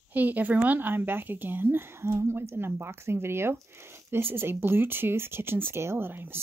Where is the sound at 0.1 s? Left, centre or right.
Right.